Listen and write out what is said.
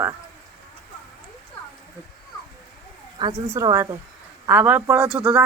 अजून सुरुवात आहे. आबाळ पळत होतं.